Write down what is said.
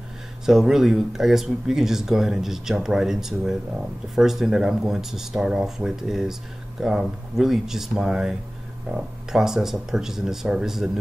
So really, I guess we can just go ahead and just jump right into it. The first thing that I'm going to start off with is really just my process of purchasing the server. This is a new